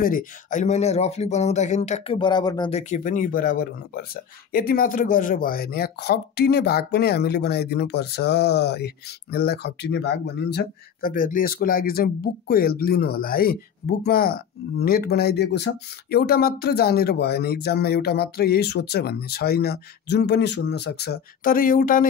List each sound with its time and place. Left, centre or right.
0.0 s speech: left